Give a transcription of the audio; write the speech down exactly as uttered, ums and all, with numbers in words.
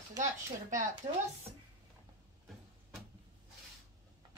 So that should about do us.